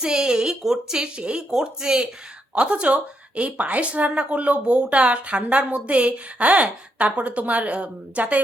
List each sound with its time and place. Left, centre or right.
0.0 s speech: centre
2.6 s a woman's voice: right